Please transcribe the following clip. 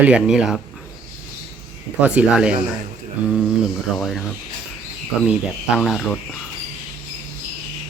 เหรียญนี้เหรอครับ พ่อศิลาแรง100นะครับ ก็มีแบบตั้งหน้ารถ